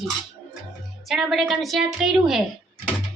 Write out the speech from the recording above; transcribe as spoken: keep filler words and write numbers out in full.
ચણા બટેકાનું શાક કર્યું હે.